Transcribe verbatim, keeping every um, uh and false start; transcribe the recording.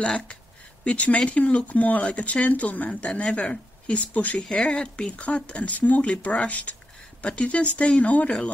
Black, which made him look more like a gentleman than ever. His bushy hair had been cut and smoothly brushed, but didn't stay in order.